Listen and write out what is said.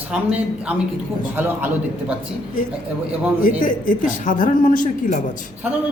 সামনে আমি কিন্তু খুব ভালো আলো দেখতে পাচ্ছি এবং এতে সাধারণ মানুষের কি লাভ আছে? সাধারণ।